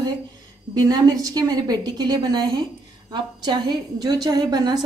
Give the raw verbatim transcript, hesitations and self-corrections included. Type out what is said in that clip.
है बिना मिर्च के मेरे बेटी के लिए बनाए हैं। आप चाहे जो चाहे बना सकते।